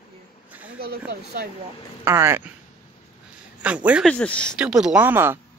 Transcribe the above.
I'm gonna go look on the sidewalk. Alright. Where is this stupid llama?